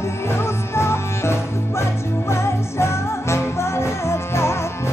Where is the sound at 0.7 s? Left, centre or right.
Left.